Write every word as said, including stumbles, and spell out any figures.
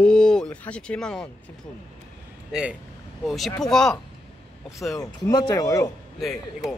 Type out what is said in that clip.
오, 이거 사십칠만 원 신품. 네. 어, 십 호가 없어요. 존나 짧아요. 네, 이거.